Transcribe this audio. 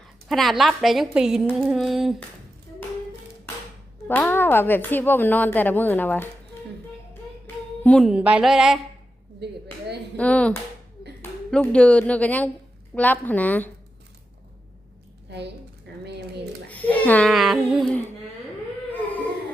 ขนาดรับได้ยังปีน ว้าว่าแบบที่ว่ามันนอนแต่ละมื้อนะวะ หมุนไปเลยได้ ดืดไปเลย เออ ลูกยืนก็ยังรับหั้นนะ ใช้หาแม่เห็นแบบ หา